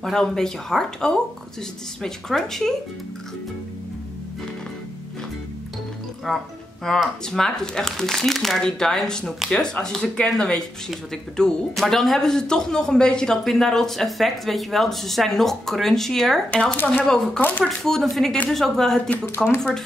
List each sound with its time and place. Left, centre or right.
0.0 s speech: centre
6.2 s speech: centre
16.7 s speech: left
17.0 s speech: centre
17.4 s speech: left
17.6 s speech: centre